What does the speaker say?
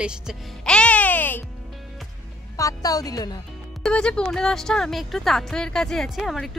এসেছে। এই পাত্তাও দিল না। বাজে 9:45, আমি একটু তাথইয়ের কাছে আছি, আমার একটু।